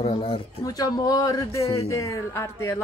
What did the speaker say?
Al arte. Mucho amor del arte.